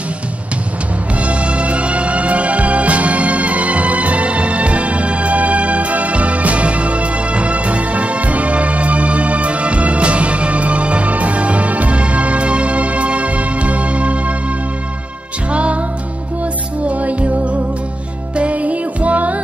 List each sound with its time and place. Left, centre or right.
1.2 s music: right
15.5 s music: right
16.8 s music: right
18.3 s music: right